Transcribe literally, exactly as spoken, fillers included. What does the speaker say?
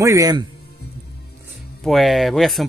Muy bien. Pues voy a hacer un